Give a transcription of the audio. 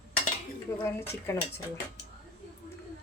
இப்போ பாருங்க, சிக்கனை வச்சிடலாம்.